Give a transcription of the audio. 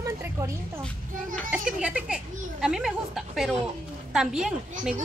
Entre Corinto. Es que fíjate que a mí me gusta, pero también me gusta.